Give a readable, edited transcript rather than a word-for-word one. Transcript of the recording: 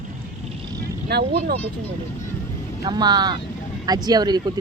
ನಾವು ಊರ್ನ ಕೂಚುಂಡು. ನಮ್ಮ ಅಜ್ಜಿ ಅವರಲ್ಲಿ ಕೂತಿ.